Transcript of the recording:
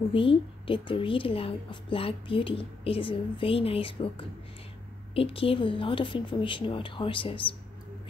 We did the read aloud of Black Beauty. It is a very nice book. It gave a lot of information about horses.